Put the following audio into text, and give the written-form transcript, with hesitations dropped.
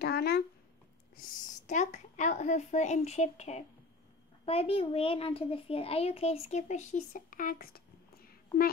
Donna stuck out her foot and tripped her. Barbie ran onto the field. "Are you okay, Skipper?" she asked. My